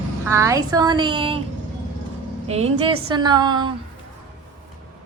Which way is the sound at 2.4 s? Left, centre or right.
Centre.